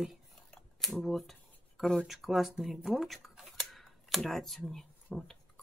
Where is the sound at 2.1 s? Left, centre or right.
Centre.